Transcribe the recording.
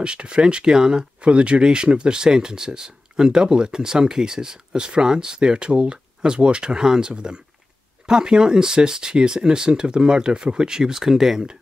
To French Guiana for the duration of their sentences, and double it in some cases, as France, they are told, has washed her hands of them. Papillon insists he is innocent of the murder for which he was condemned.